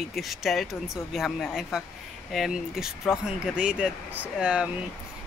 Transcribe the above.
Gestellt und so. Wir haben ja einfach gesprochen, geredet.